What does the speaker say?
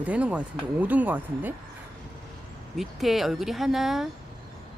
되는 것 같은데, 5인 것 같은데? 밑에 얼굴이 하나,